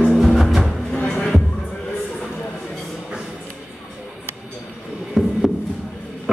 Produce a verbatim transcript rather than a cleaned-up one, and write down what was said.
(no speech)